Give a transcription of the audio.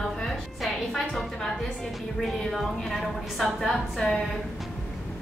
Love her. So if I talked about this, it'd be really long and I don't want to sub that, so.